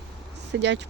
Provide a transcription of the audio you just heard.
Сидять.